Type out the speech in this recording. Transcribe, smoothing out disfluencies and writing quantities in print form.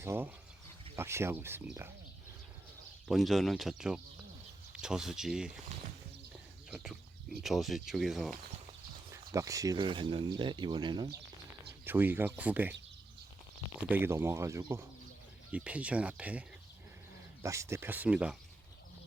낚시하고 있습니다. 먼저는 저쪽 저수지 쪽에서 낚시를 했는데 이번에는 조이가 900이 넘어가지고 이 펜션 앞에 낚싯대 폈습니다.